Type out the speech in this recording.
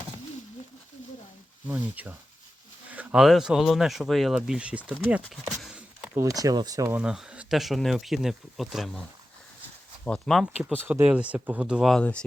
Я просто вбираю. Ну нічого. Але головне, що виїла більшість таблетки. Получила все вона, те, що необхідне, отримала. От, мамки посходилися, погодували всі.